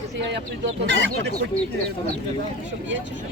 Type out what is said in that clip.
Я прийду, то Буде хоч Що б'є чи що?